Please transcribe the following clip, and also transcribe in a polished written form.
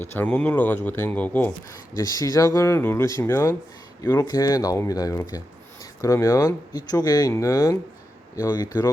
잘못 눌러 가지고 된 거고, 이제 시작을 누르시면 이렇게 나옵니다. 이렇게. 그러면 이쪽에 있는 여기.